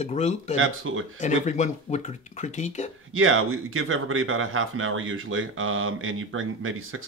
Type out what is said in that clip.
group? Absolutely. And everyone would critique it? Yeah, we give everybody about a half an hour usually, and you bring maybe 6